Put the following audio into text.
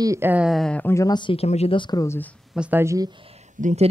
onde eu nasci, que é Mogi das Cruzes, uma cidade do interior.